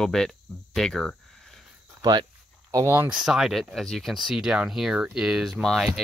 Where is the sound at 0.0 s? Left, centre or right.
Centre.